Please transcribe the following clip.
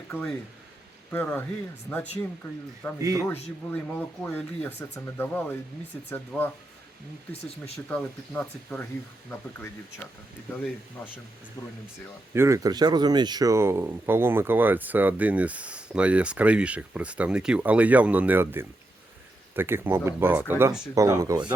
Пекли пироги з начинкою, там і дрожжі були, і молоко, і олія, все це ми давали. І місяця два, ну, тисяч ми считали, 15 пирогів напекли дівчата і дали нашим Збройним силам. Юрій Вікторович, я розумію, що Павло Миколайович — це один із найяскравіших представників, але явно не один. Таких, мабуть, багато, да, Найяскравіший, да. Павло Миколайович?